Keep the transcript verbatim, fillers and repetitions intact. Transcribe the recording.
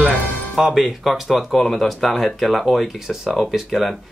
Abi kaksituhattakolmetoista, tällä hetkellä Oikiksessa opiskelen.